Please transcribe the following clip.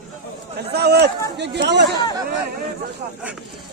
सावध सावध.